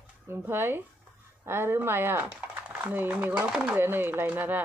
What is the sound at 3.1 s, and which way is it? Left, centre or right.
Speech, right.